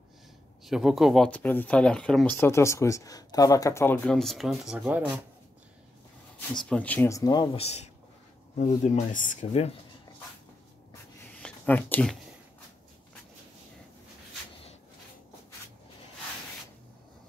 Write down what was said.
Daqui a pouco eu volto para detalhar, quero mostrar outras coisas. Tava catalogando as plantas agora, ó. As plantinhas novas. Nada demais, quer ver? Aqui.